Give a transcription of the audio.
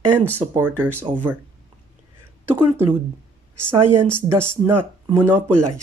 and supporters over. To conclude, science does not monopolize.